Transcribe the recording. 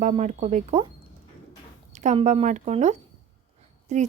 ಮಾಡ್ಕೋಬೇಕು. ಕಂಬ ಮಾಡಿಕೊಂಡು 3.